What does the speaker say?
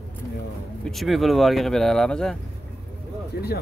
Yo'q. 3000 puli borga qilib bera olamiz a? Kelishamiz.